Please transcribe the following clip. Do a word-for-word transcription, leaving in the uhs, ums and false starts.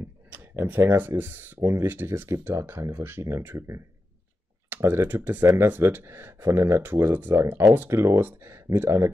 Empfängers ist unwichtig, es gibt da keine verschiedenen Typen. Also der Typ des Senders wird von der Natur sozusagen ausgelost mit einer